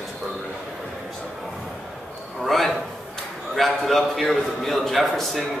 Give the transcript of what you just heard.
Program. All right, wrapped it up here with Amile Jefferson.